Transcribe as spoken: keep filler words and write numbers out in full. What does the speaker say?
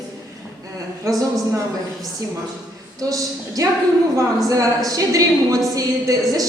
Е, Разом з нами всіма. Тож дякуємо вам за щедрі емоції, де- за.